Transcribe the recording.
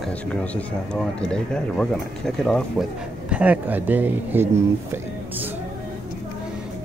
Guys and girls, it's Outlaw, and today, guys, we're going to kick it off with Pack a Day Hidden Fates.